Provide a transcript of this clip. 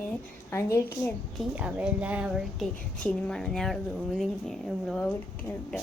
അവന്റെ വീട്ടിലെത്തി. അവരെല്ലാം അവിടെ സിനിമ. ഞാൻ അവിടെ റൂമിൽ ഇങ്ങനെ വ്ളോഗ് എടുക്കുന്നുണ്ട്.